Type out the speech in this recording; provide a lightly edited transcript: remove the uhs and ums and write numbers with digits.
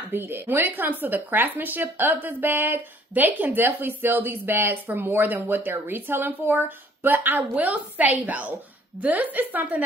Beat it. When it comes to the craftsmanship of this bag, they can definitely sell these bags for more than what they're retailing for. But I will say though, this is something that